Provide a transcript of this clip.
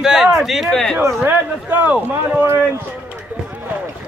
Defense, defense. Get into it, Red, let's go. Come on, Orange.